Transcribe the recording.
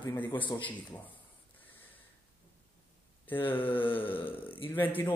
Prima di questo ciclo. Il 29